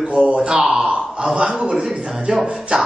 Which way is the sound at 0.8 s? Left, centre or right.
Right.